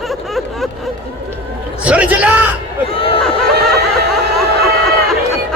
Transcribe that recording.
소리 질러!